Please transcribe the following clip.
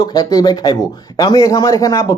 খেতেই ভাই খাইবো। আমি আমার এখানে।